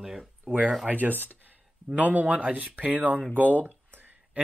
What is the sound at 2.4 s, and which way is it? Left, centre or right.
Speech, right.